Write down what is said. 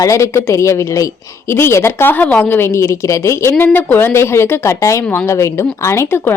பலருக்கு தெரியவில்லை. இது எதற்காக வாங்க வேண்டியிருக்கிறது, எந்தெந்த குழந்தைகளுக்கு கட்டாயம் வாங்க வேண்டும், அனைத்து.